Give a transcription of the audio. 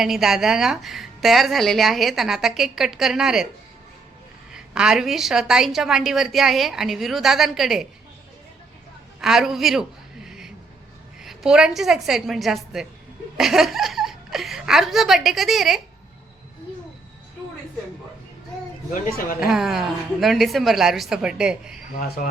आणि दादा ना तयार झालेले आहेत आणि आता केक कट करणार आहेत. आरवी ताईंच्या मांडीवरती आहे आणि विरू दादांकडे. आरू, विरू, पोरांचीच एक्साइटमेंट जास्त आहे. आरूचा बर्थडे कधी आहे रे? 2 डिसेंबर. हा, 2 डिसेंबरला आरुषचा बर्थडे.